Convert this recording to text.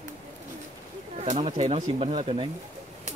Eta nama cai nama simpen heula tuh, Neng.